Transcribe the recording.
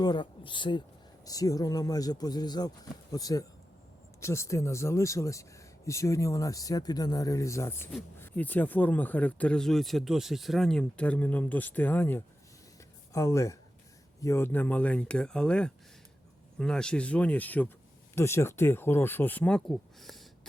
Вчора всі грона майже позрізав, оце частина залишилась, і сьогодні вона вся піде на реалізацію. І ця форма характеризується досить раннім терміном достигання, але є одне маленьке але: в нашій зоні, щоб досягти хорошого смаку,